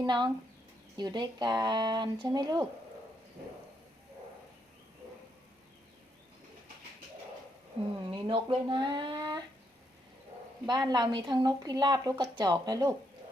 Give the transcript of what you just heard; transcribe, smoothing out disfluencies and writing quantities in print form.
น้อง อยู่ด้วยกันใช่ไหมลูก มีนกด้วยนะ บ้านเรามีทั้งนกพิราบนกกระจอกนะลูก